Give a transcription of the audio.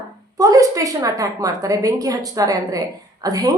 Police station attack ಮಾಡ್ತಾರೆ, ಬೆಂಕಿ ಹಚ್ತಾರೆ ಅಂದ್ರೆ ಅದು ಹೆಂಗ್?